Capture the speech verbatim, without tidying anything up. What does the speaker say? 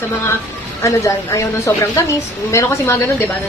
Sa mga ano dyan, ayaw ng sobrang tamis. Meron kasi mga ganun, di ba? Na